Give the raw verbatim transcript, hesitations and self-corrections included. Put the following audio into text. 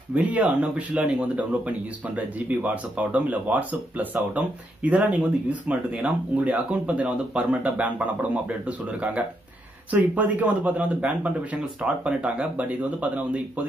வெளியே அன்அஃபிஷியலாக நீங்கள் வந்து டவுன்லோட் பண்ணி யூஸ் பண்ணுற ஜிபி வாட்ஸ்அப் ஆகட்டும் இல்லை வாட்ஸ்அப் ப்ளஸ் ஆகட்டும், இதெல்லாம் நீங்கள் வந்து யூஸ் பண்ணிட்டு இருந்தீங்கன்னா உங்களுடைய அக்கௌண்ட் பார்த்தீங்கன்னா வந்து பர்மனெண்ட்டாக பேன் பண்ணப்படும் அப்படின்ட்டு சொல்லியிருக்காங்க. ஸோ இப்போதைக்கு வந்து பார்த்தீங்கன்னா வந்து பேன் பண்ணுற விஷயங்கள் ஸ்டார்ட் பண்ணிட்டாங்க. பட் இது வந்து பார்த்தீங்கன்னா வந்து இப்போதைக்கு.